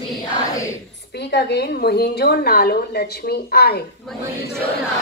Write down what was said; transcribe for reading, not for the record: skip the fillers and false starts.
Speak again. منهنجو نالو لڇمي آهي.